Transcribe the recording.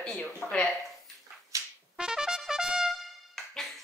いいよこれ。